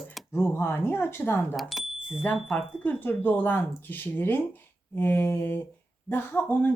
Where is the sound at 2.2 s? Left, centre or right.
Left.